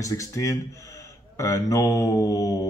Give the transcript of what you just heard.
16, no.